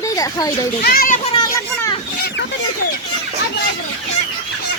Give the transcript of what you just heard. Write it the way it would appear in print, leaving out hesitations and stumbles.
হয়। এই, এখন আর লাগবো না। তাড়াতাড়ি।